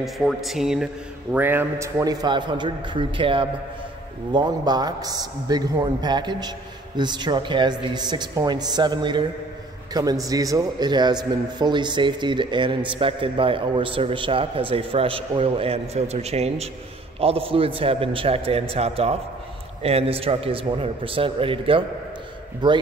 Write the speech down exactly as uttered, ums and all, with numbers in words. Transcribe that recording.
fourteen Ram twenty-five hundred Crew Cab Long Box Bighorn package. This truck has the six point seven liter Cummins diesel. It has been fully safetied and inspected by our service shop, has a fresh oil and filter change. All the fluids have been checked and topped off, and this truck is one hundred percent ready to go. Bright.